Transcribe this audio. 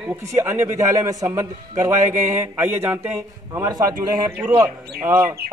वो किसी अन्य विद्यालय में संबद्ध करवाए गए हैं। आइए जानते हैं, हमारे साथ जुड़े हैं पूर्व।